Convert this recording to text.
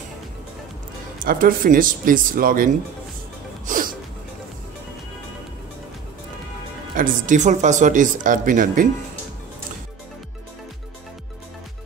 After finish, please log in. And its default password is admin admin.